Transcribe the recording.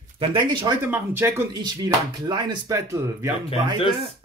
Dann denke ich, heute machen Jack und ich wieder ein kleines Battle. Wir haben beide